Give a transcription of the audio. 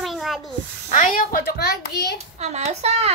Main lagi. Ayo kocok lagi. Ah, males ah.